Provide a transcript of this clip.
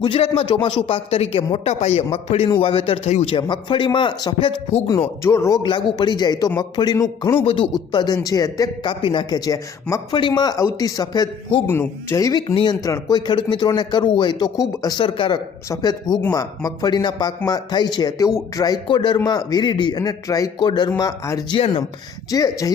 ગુજરાતમાં ચોમાસુ પાક તરીકે મોટા પાયે મગફળીનું વાવેતર થયું છે. મગફળીમાં સફેદ ફૂગનો જો રોગ લાગુ પડી જાય તો મગફળીનું ઘણું બધું ઉત્પાદન છે તે કાપી નાખે છે. મગફળીમાં આવતી સફેદ ફૂગનું જૈવિક નિયંત્રણ કોઈ ખેડૂત મિત્રોને કરવું હોય તો ખૂબ અસરકારક સફેદ ફૂગમાં મગફળીના પાકમાં થાય છે તેવું ટ્રાઇકોડર્મા વિરિડી અને ટ્રાઇકોડર્મા હાર્જિયાનમ જે.